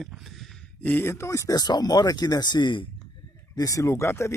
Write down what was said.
E então esse pessoal mora aqui nesse lugar. Teve